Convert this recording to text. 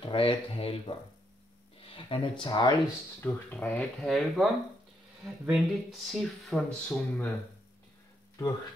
3 teilbar. Eine Zahl ist durch 3 teilbar, wenn die Ziffernsumme durch